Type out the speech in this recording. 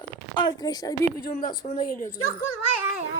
Arkadaşlar, bir videonun daha sonuna geliyoruz o zaman. Yok oğlum, hayır hayır.